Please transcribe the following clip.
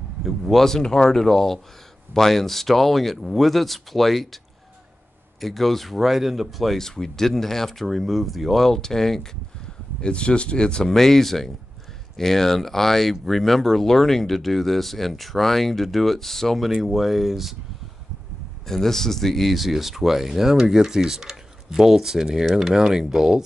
It wasn't hard at all. By installing it with its plate, it goes right into place. We didn't have to remove the oil tank. It's amazing. And I remember learning to do this and trying to do it so many ways. And this is the easiest way. Now I'm going to get these bolts in here, the mounting bolts.